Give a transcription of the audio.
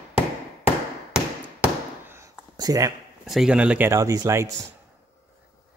See that? So you're gonna look at all these lights.